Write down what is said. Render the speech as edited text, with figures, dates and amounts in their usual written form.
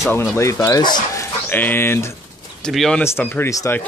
So I'm going to leave those, and to be honest, I'm pretty stoked.